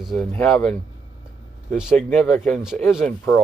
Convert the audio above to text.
In heaven, the significance isn't pearl.